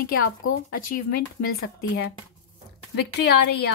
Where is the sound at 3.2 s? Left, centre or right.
Left.